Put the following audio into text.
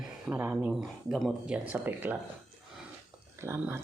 Maraming gamot dyan sa peklat. Salamat.